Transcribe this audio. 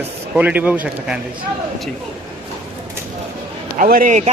Quality बघू शकता कांद्याची. ठीक. अरे.